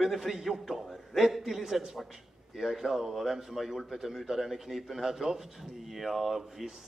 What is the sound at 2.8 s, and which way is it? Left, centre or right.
A man's voice, centre.